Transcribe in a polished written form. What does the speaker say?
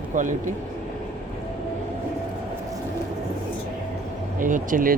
Quality. এই হচ্ছে লেজ।